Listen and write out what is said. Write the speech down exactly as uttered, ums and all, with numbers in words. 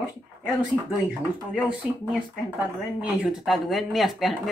Eu não sinto dor em junta, quando eu sinto minhas pernas tá doendo, minha junta tá doendo, minhas pernas,